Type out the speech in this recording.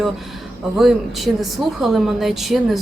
Ви чи не слухали мене, чи не